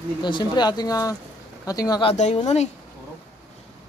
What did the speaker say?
Siyempre, ating nga kaadayo na ni.